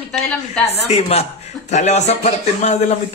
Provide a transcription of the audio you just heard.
Mitad de la mitad, ¿no? Sí, ma. Le vas a partir más de la mitad.